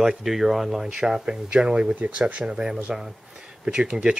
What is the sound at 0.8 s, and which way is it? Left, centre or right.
Speech, centre.